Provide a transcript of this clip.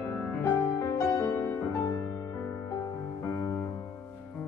(no speech)